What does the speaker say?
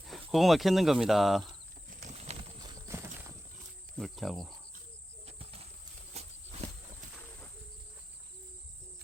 고구마 캐는 겁니다. 이렇게 하고.